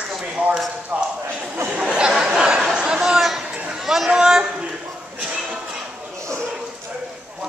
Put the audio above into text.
It's gonna be hard to top that. One more. One more.